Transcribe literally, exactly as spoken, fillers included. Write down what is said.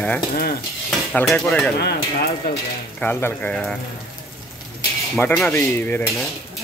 తలకాయ కూర కదా, కాలు తలకాయ. మటన్ అది వేరేనా?